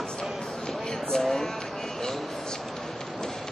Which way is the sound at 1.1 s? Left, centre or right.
Centre.